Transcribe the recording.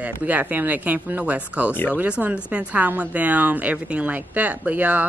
We got family that came from the West Coast, so we just wanted to spend time with them, everything like that. But y'all,